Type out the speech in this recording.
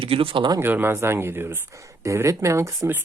Virgülü falan görmezden geliyoruz. Devretmeyen kısım üst.